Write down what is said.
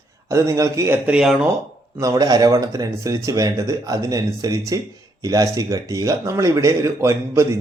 അത് നിങ്ങൾക്ക് എത്രയാണോ നമ്മുടെ അരവണ്ണത്തിനനുസരിച്ച് വേണ്ടത് അതിനനുസരിച്ച് ഇലാസ്റ്റിക് കട്ട് ചെയ്യുക. നമ്മളിവിടെ ഒരു 9